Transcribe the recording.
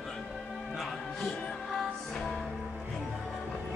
们难过。